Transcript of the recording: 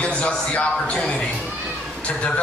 Gives us the opportunity to develop.